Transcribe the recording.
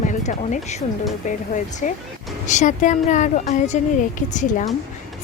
স্মেলটা অনেক সুন্দর বের হয়েছে। সাথে আমরা আরও আয়োজনে রেখেছিলাম।